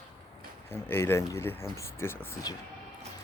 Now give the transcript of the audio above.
Hem eğlenceli hem stres atıcı.